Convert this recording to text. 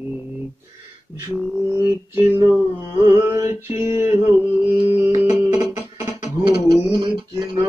झूम के नाचे हम, घूम के।